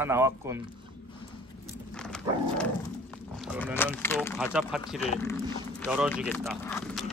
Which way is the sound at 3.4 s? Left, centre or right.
Centre.